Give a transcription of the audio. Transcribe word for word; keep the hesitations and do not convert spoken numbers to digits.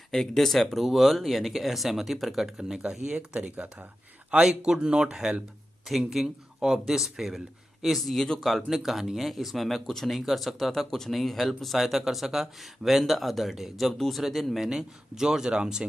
एक डिसअप्रूवल यानी कि असहमति प्रकट करने का ही एक तरीका था। I could not help thinking of this fable. इस ये जो काल्पनिक कहानी है, इसमें मैं कुछ नहीं कर सकता था, कुछ नहीं हेल्प सहायता कर सका। When the other day, जब दूसरे दिन मैंने जॉर्ज रामसे।